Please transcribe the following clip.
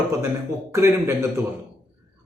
ഒപ്പം തന്നെ ഉക്രൈനും രംഗത്ത് വന്നു.